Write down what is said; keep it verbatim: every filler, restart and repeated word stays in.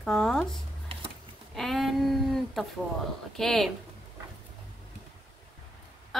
And TOEFL. Oke. Okay.